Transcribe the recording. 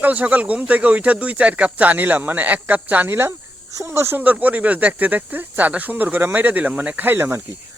সকাল সকাল ঘুম থেকে উঠে 2-4 কাপ চা নিলাম, মানে 1 কাপ চা নিলাম। সুন্দর সুন্দর পরিবেশ দেখতে দেখতে চাটা সুন্দর করে মাইরা দিলাম, মানে খাইলাম আর কি।